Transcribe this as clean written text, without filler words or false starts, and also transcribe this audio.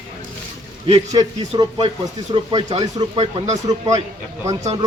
130 रुपये, 35 रुपये, 40 रुपये, 50 रुपये, 55.